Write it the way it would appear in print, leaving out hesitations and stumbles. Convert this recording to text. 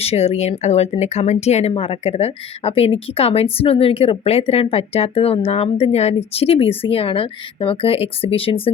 Share ചെയ്യാനും അതുപോലെ തന്നെ കമൻറ്റ് ചെയ്യാനും മറക്കരുത്. അപ്പോൾ എനിക്ക് കമൻറ്റ്സിനൊന്നും എനിക്ക് റിപ്ലൈ തരാൻ പറ്റാത്തത് ഒന്നാമത് ഞാൻ ഇച്ചിരി ബിസിയാണ്. നമുക്ക് എക്സിബിഷൻസും.